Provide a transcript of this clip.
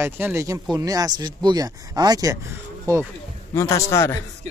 Aytgan, lekin полный asfalt bo'lgan. Aka, xo'p, bundan tashqari.